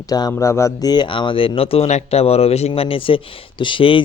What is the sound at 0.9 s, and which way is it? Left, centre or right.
Speech, left.